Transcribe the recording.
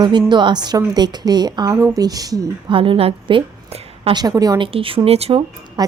অরবিন্দ আশ্রম দেখলে আরও বেশি ভালো লাগবে। আশা করি অনেকেই শুনেছ।